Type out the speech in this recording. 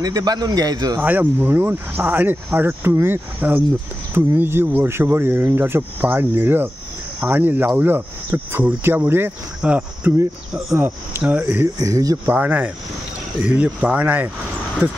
आणि ते बांधून घ्यायचं. आता म्हणून आणि आता तुम्ही जे वर्षभर एरंडाचं पान नेलं आणि लावलं तर थोडक्यामध्ये तुम्ही हे जे पान आहे, तर.